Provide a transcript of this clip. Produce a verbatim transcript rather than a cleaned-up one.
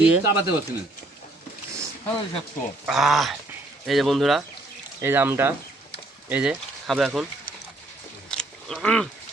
চাবাতে পারছি না। আহ, এই যে বন্ধুরা, এই যে আমটা, এই যে খাবো এখন।